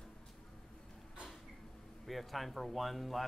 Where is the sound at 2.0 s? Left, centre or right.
Centre.